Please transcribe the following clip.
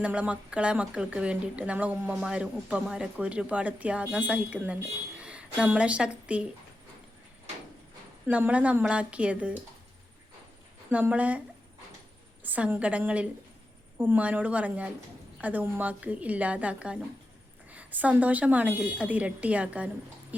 നമ്മളെ മക്കൾക്ക് വേണ്ടിയിട്ട് നമ്മളെ ഉമ്മമാരും ഉപ്പമാരൊക്കെ ഒരുപാട് ത്യാഗം സഹിക്കുന്നുണ്ട്. നമ്മളെ ശക്തി, നമ്മളെ നമ്മളാക്കിയത്, നമ്മളെ സങ്കടങ്ങളിൽ ഉമ്മാനോട് പറഞ്ഞാൽ അത് ഉമ്മാക്ക് ഇല്ലാതാക്കാനും സന്തോഷമാണെങ്കിൽ അത് ഇരട്ടിയാക്കാനും.